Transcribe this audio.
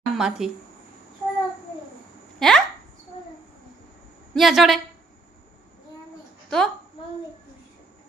ગામમાંથી? હે, ન્યા જડે તો?